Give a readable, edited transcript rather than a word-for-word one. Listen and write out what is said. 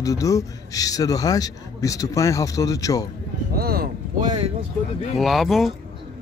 2 608 25 74. Лабо.